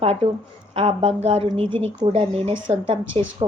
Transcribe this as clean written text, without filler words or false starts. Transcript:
పాటు ఆ బంగారు నిధిని కూడా నేనే సొంతం చేసుకో.